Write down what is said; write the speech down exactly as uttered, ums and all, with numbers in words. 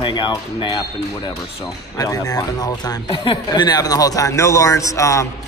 Hang out and nap and whatever. So I've been napping the whole time. I've been napping the whole time. No Lawrence. Um,